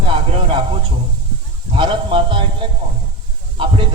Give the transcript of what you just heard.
આગ્રહ રાખું છું. ભારત માતા એટલે કોણ? આપણી.